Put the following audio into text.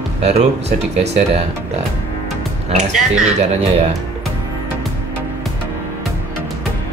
Baru bisa digeser ya. Bentar. Nah, seperti ini caranya ya.